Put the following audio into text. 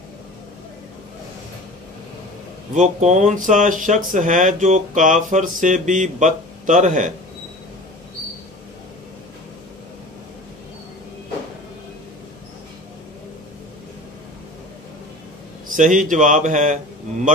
वो कौन सा शख्स है जो काफर से भी बदतर है? सही जवाब है।